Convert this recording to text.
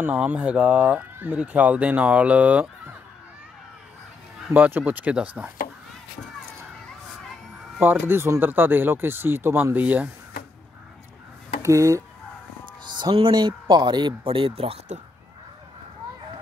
نام ہیگا میرے خیال دے نال، بعد چ پچھ کے دسدا۔ پارک دی سندرتا دیکھ لو کس چیز توں بندی ہے کہ سنگھنے بھارے بڑے درخت۔